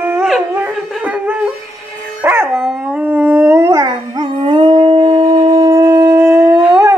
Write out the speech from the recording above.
(no speech)